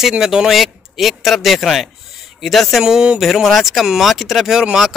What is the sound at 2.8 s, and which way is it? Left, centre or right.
Speech, centre.